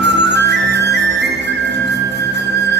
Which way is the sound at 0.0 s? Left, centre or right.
Right.